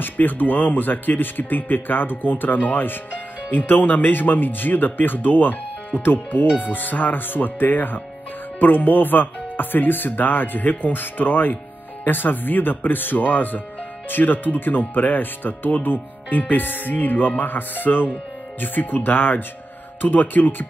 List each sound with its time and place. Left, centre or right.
0.0 s speech: left